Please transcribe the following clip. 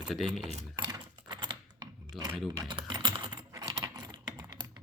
จะเด้งเองนะครับ ผมลองให้ดูใหม่นะครับ